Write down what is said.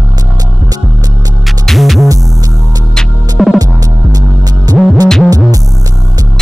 (no speech)